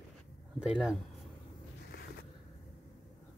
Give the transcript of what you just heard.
Antay lang.